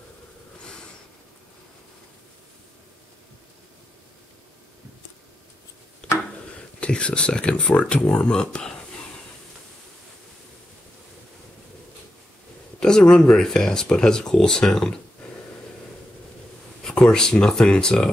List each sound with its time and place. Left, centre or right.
6.0 s a sound: centre
6.8 s speech: centre
12.8 s speech: centre
16.8 s speech: centre